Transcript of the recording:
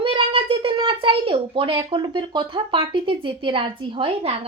রাঙা যেতে না চাইলেও পরে একলব্যের কথা পার্টিতে যেতে রাজি হয় রাঙা।